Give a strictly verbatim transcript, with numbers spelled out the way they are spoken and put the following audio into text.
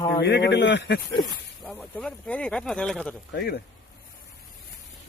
മീനെ കിട്ടില്ല. കൈയിടെ.